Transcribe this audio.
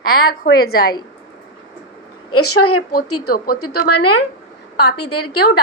এক হয়ে যাই। এসো হে পতিত, পতিত মানে পাপীদেরকেও।